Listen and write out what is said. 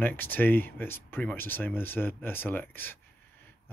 XT, it's pretty much the same as SLX.